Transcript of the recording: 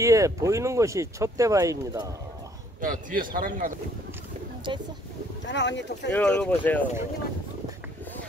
뒤에 보이는 것이 촛대바위입니다. 야, 뒤에 사람 가다. 됐어. 나는 언니 독사. 이거 보세요.